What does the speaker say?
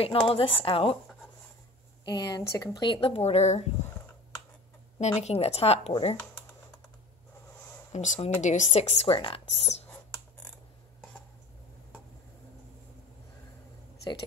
Straighten all of this out, and to complete the border, mimicking the top border, I'm just going to do 6 square knots. So you take